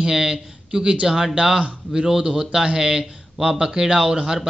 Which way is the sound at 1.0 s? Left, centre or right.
Centre.